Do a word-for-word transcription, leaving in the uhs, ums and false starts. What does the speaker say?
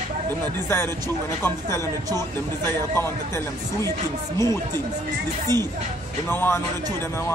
Them not desire the truth. When they come to tell them the truth, them desire come and to tell them sweet things, smooth things, deceit. Them don't want to know the truth, them don't want.